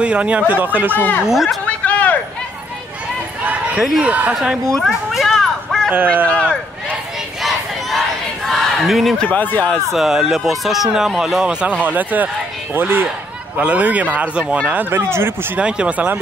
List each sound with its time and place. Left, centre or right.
0.0 s speech: centre
0.9 s speech: left
1.2 s speech: centre
1.7 s a sound: left
4.0 s speech: right
4.7 s a sound: centre
5.9 s speech: right
8.5 s battle cry: centre
9.3 s speech: left
9.9 s speech: centre
11.8 s speech: right
15.5 s speech: centre